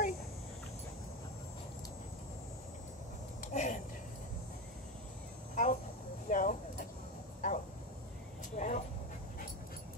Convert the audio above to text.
And out. No. Out. Out.